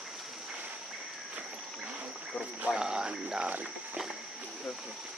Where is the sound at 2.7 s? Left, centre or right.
Centre.